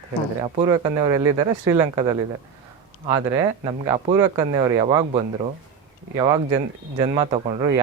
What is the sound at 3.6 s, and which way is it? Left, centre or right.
Speech, centre.